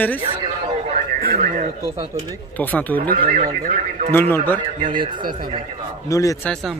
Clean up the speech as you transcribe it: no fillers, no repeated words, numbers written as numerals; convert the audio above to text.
94lik. 94lik. 001. 001. 0781. 0781.